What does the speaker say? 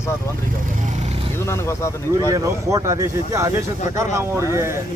ಹೊಸದು ಅಂದ್ರೆ ಈಗ ಇದು ನನಗೆ ಹೊಸದು. ಇವ್ರಿಗೇನು ಕೋರ್ಟ್ ಆದೇಶ ಐತಿ, ಆದೇಶದ ಪ್ರಕಾರ ನಾವು ಅವ್ರಿಗೆ.